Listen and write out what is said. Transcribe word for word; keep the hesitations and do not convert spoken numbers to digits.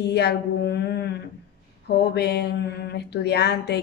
Algún joven estudiante.